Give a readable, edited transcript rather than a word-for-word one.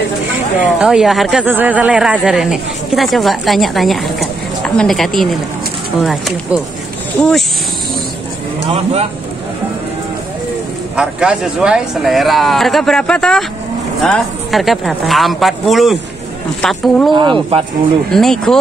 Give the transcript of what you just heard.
Oh ya, harga sesuai selera aja ini. Kita coba tanya-tanya harga. Tak mendekati ini loh. Wah, coba. Ush. Harga sesuai selera. Harga berapa toh? Hah? Harga berapa? 40. 40. 40. Nego.